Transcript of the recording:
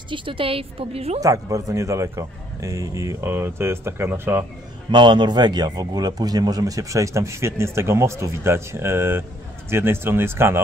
Gdzieś tutaj w pobliżu? Tak, bardzo niedaleko. I to jest taka nasza mała Norwegia w ogóle. Później możemy się przejść tam świetnie z tego mostu widać. Z jednej strony jest kanał.